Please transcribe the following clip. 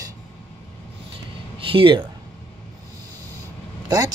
here. That